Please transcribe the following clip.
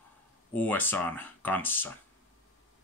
USAn kanssa.